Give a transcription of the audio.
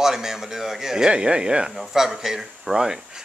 Body man would do, I guess. Yeah. You know, fabricator. Right.